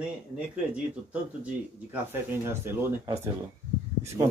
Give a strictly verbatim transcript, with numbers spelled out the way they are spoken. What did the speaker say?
Nem, nem acredito tanto de, de café que a gente rastelou, né? Rastelou. Isso.